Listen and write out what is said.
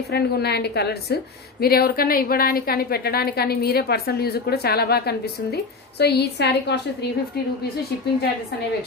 డిఫరెంట్గా ఉన్నాయండి కలర్స్. మీరు ఎవరికైనా ఇవ్వడానికి కానీ పెట్టడానికి కానీ మీరే పర్సనల్ యూజ్ కూడా చాలా బాగా కనిపిస్తుంది. సో ఈ sari cost 350 rupees, shipping charges అనేవి.